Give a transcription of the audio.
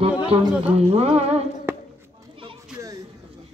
Tongi.